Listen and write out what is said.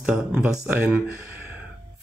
Was ein